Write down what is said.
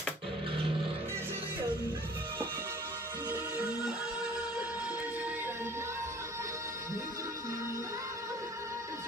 Into the unknown. Into the unknown. Into the unknown.